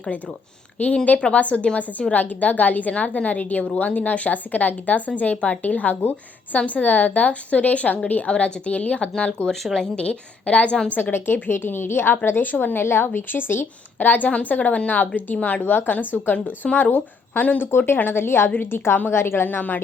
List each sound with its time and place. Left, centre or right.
1.0 s a woman's voice: left; by 10.0 s centre
10.0 s a woman's voice: left
10.9 s speech: left
14.1 s a woman's voice: left
17.6 s speech: left
19.5 s a woman's voice: left